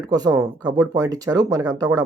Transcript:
కోసం cupboard point ఇచ్చారు. మనకంతా కూడా.